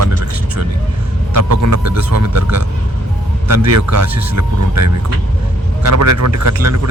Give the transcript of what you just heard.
రక్షించు అని. తప్పకుండా పెద్దస్వామి దర్గా తండ్రి యొక్క ఆశీస్సులు ఎప్పుడు ఉంటాయి మీకు. కనబడేటువంటి కట్టెలన్నీ కూడా.